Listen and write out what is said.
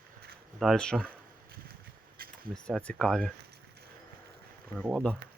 Далі. Місця цікаві. Природа.